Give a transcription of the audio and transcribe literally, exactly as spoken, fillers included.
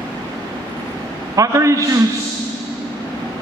Other issues.